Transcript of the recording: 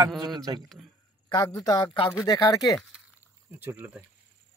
कागदू देखाड के. चुटलं ते.